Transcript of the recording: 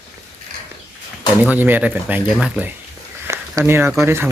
แต่นี้คงจะมีอะไรเปลี่ยนแปลงเยอะมากเลย ตอนนี้เราก็ได้ทำ